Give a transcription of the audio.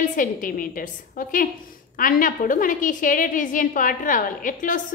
Centimeters. Okay, అన్నప్పుడు మనకి shaded region part రావాలి. ఎట్లా వస్తుంది?